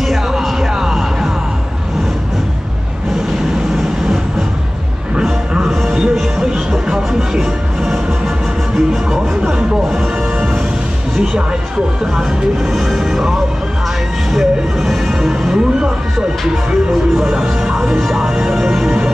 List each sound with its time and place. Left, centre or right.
0.4 s music: centre
5.9 s music: centre
8.7 s music: centre
12.7 s music: centre
16.9 s music: centre
18.9 s music: right